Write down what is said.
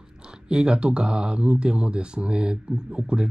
映画とか見てもですね、遅れる。